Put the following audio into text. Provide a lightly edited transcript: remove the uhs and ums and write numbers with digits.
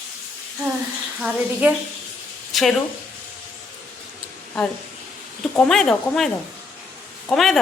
হ্যাঁ, আর এদিকে শেরু। আর একটু কমায় দাও, কমায় দাও, কমায় দাও।